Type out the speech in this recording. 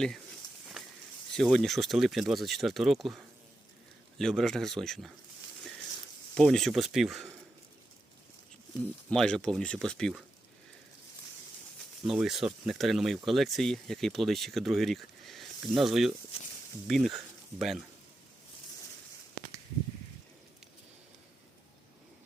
Сьогодні 6 липня 2024 року, Лівобережна Херсонщина. Повністю поспів, майже повністю поспів новий сорт нектарину моїй колекції, який плодить тільки другий рік, під назвою Бінг Бен.